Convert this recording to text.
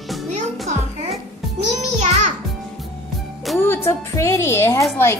We'll call her Mimia. Ooh, it's so pretty. It has like